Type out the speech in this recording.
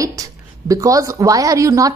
Because why are you not